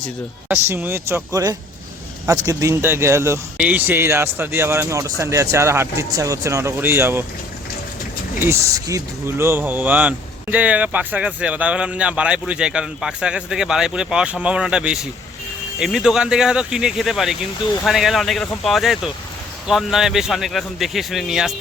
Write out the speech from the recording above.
তো সিমুইয়ের চক্করে আজকে দিনটা গেল। এই সেই রাস্তা দিয়ে আবার আমি অটো স্ট্যান্ডে আছি, আর হাঁটতে ইচ্ছা করছে না, অটো করেই যাবো। ইস কি ধুলো ভগবান। যে পার্ক সার্কাসে যাবো, তারপর ভাবলাম না বারুইপুরে যাই, কারণ পার্ক সার্কাস থেকে বারুইপুরে পাওয়ার সম্ভাবনাটা বেশি। এমনি দোকান থেকে হয়তো কিনে খেতে পারি, কিন্তু ওখানে গেলে অনেক রকম পাওয়া যায়, তো কম দামে বেশ অনেক রকম দেখে শুনে নিয়ে আসতে।